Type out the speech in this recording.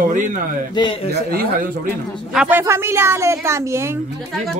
Sobrina de hija de un sobrino. Ah, pues familia de él también.